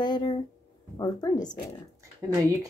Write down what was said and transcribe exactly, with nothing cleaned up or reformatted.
Better or Brenda's better? No, you.